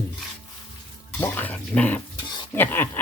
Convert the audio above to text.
เหมาะขนาด